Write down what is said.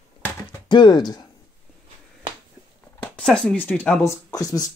Good. Sesame Street Elmo's Christmas.